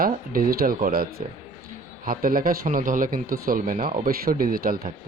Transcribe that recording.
Digital করা আছে। হাতে লেখা সনদ হলে কিন্তু চলবে না, অবশ্যই ডিজিটাল থাকতে।